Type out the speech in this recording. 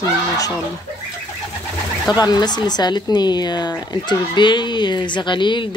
ما شاء الله. طبعا الناس اللي سألتني انت بتبيعي زغاليل؟